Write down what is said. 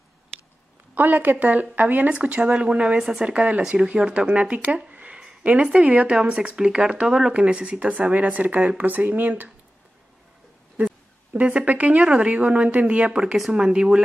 Hola, ¿qué tal? ¿Habían escuchado alguna vez acerca de la cirugía ortognática? En este video te vamos a explicar todo lo que necesitas saber acerca del procedimiento. Desde pequeño Rodrigo no entendía por qué su mandíbula